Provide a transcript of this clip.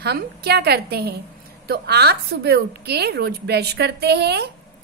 हम क्या करते हैं? तो आप सुबह उठ के रोज ब्रश करते हैं।